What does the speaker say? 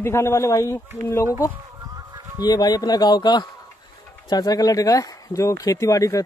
दिखाने वाले भाई इन लोगों को, ये भाई अपना गांव का चाचा का लड़का है जो खेती बाड़ी करता।